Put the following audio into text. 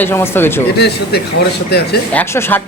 এই সমস্ত কিছু এটার সাথে খাবারের সাথে আছে। 160।